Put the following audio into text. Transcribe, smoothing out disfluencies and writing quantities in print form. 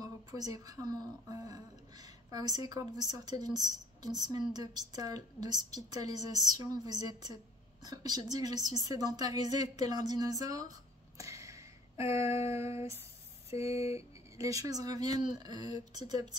Me reposer vraiment. Vous savez, quand vous sortez d'une semaine d'hospitalisation, vous êtes... Je dis que je suis sédentarisée tel un dinosaure. Les choses reviennent petit à petit.